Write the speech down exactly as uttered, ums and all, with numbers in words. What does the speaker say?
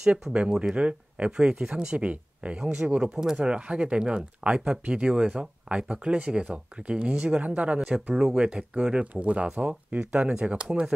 CF 메모리를 에프에이티 삼십이 형식으로 포맷을 하게 되면 아이팟 비디오에서 아이팟 클래식에서 그렇게 인식을 한다라는 제 블로그의 댓글을 보고 나서 일단은 제가 포맷을